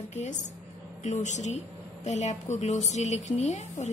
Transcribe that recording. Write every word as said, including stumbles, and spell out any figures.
Case glossary, पहले आपको glossary लिखनी है और।